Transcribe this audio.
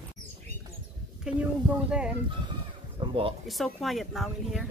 Can you go there? And what? It's so quiet now in here.